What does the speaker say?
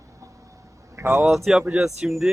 Kahvaltı yapacağız şimdi.